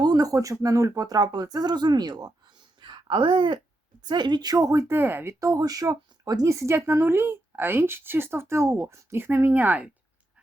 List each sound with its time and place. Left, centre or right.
0.0 s a sound: right
0.6 s speech: right
2.8 s speech: right
4.0 s a woman's voice: right
4.5 s speech: right
4.9 s speech: right
5.5 s speech: right